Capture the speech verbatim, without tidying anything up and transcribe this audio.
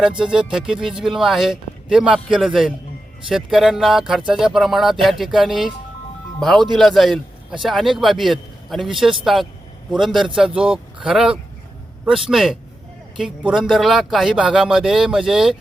शेतकऱ्यांचं जे थकीत वीज बिल आहे ते माफ केलं जाईल, शेतकऱ्यांना खर्चाच्या प्रमाणात ह्या ठिकाणी भाव दिला जाईल, अशा अनेक बाबी आहेत. आणि विशेषतः पुरंदरचा जो खरा प्रश्न आहे की पुरंदरला काही भागामध्ये म्हणजे.